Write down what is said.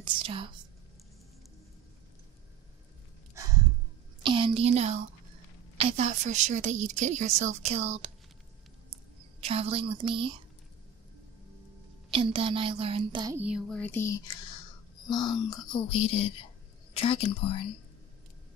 Stuff. And, you know, I thought for sure that you'd get yourself killed traveling with me. And then I learned that you were the long awaited Dragonborn.